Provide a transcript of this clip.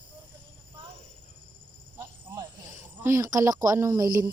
Ay, akala ko ano, may.